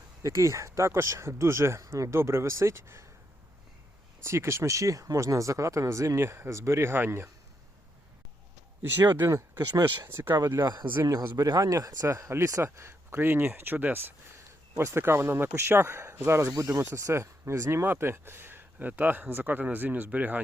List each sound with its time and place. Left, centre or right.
0.2 s speech: right
1.8 s speech: right
4.2 s speech: right
8.8 s speech: right
10.4 s speech: right
11.0 s speech: right
12.6 s speech: right
14.3 s speech: right
17.8 s speech: right